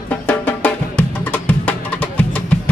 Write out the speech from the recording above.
(no speech)